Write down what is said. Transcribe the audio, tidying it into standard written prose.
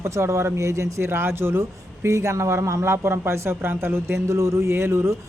Chodavaram agency, Razole, P Gannavaram, Amalapuram పరిసర ప్రాంతాలు, దెందులూరు, ఏలూరు,